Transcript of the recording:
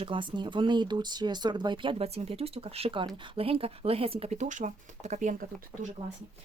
Класні. Вони йдуть 42,5, 27,5 устілка, шикарні. Легенька, легесенька підошва, така п'янка тут дуже класні.